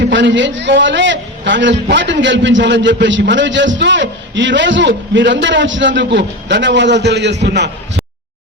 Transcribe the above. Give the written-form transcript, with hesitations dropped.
పని చేయించుకోవాలి, కాంగ్రెస్ పార్టీని గెలిపించాలని చెప్పేసి మనవి చేస్తూ ఈ రోజు మీరందరూ వచ్చినందుకు ధన్యవాదాలు తెలియజేస్తున్నా.